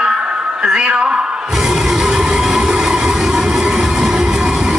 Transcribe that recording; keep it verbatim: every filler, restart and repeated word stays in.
Zero.